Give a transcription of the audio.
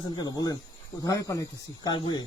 কেন বলেন? ভয়ে পালাইতেছি। কার বইয়ে?